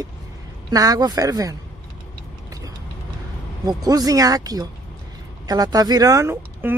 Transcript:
Na água fervendo. Vou cozinhar aqui, ó. Ela tá virando um